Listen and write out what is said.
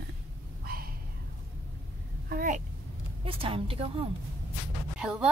Wow. All right, it's time to go home. Hello.